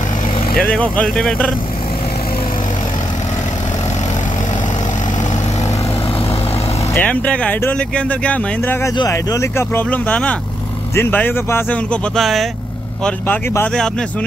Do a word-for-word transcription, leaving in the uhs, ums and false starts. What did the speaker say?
ये देखो cultivator M track hydraulic के अंदर क्या है, महिंद्रा का जो हाइड्रोलिक का प्रॉब्लम था ना, जिन भाइयों के पास है उनको पता है, और बाकी बातें आपने सुनी।